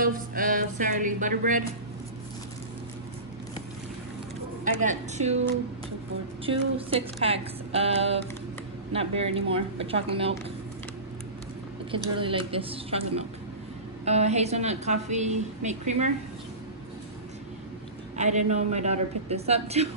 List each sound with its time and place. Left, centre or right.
0.0 s a woman's voice: right
4.7 s a woman's voice: right
6.4 s speech: centre
11.9 s a woman's voice: centre
18.1 s a woman's voice: right